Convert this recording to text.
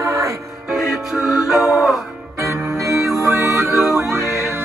Little Lord, any way the wind.